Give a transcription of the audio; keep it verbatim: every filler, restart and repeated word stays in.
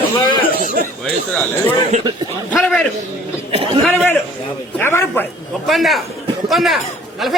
పద్నాలుగు వేలు, పద్నాలుగు వేలు, యాభై రూపాయలు, ఒక్కొంద, ఒక్కొంద నలభై.